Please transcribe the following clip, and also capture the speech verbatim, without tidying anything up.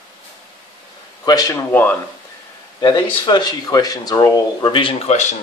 Question one. Now these first few questions are all revision questions.